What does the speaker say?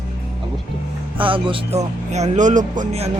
Augusto. Ah, Augusto. Yan, lolo po ni ano.